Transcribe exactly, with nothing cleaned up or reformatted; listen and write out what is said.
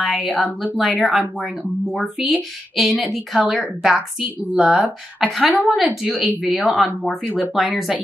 Um, lip liner, I'm wearing Morphe in the color Backseat Love. I kind of want to do a video on Morphe lip liners that